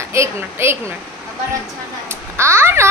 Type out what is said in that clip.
एक मिनट, एक मिनट। आ ना।